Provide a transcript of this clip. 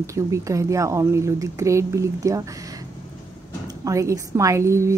You भी कह दिया और नीलू the great भी लिख दिया और एक स्माइली भी।